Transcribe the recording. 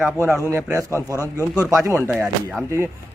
आपोवन हाडून हे प्रेस कॉन्फरन्स घेवन करपाची म्हण तयारी आमची.